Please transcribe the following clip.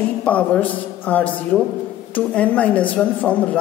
Powers R0 to n minus 1 from